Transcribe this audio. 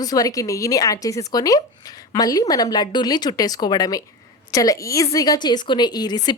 వరకు నెయ్యిని యాడ్ చేసేసుకొని మళ్ళీ మనం లడ్డూల్ని చుట్టేసుకోవడమే. చాలా ఈజీగా చేసుకునే ఈ రెసిపీ.